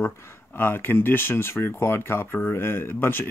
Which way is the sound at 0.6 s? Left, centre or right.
Left.